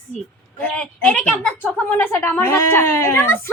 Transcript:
এটা কি আপনার চোখে মনে হচ্ছে এটা আমার বাচ্চা? এটা আমার।